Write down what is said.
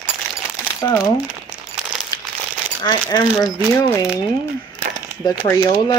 So, I am reviewing the Crayola